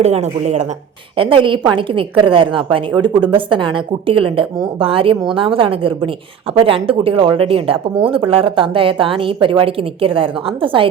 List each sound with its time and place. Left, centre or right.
0.0 s speech: right